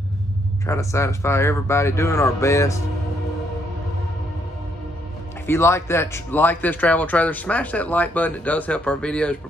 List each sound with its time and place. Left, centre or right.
0.7 s speech: centre
5.5 s speech: centre